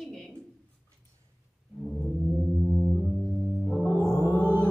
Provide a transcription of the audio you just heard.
Singing.